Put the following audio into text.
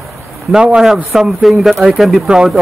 Now I have something that I can be proud